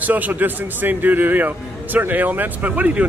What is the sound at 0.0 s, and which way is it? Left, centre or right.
A man's voice, right.